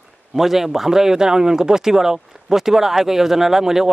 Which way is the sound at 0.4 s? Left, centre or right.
Centre.